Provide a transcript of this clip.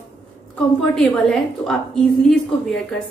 Comfortable है, तो आप इजीली इसको वेयर कर सकते।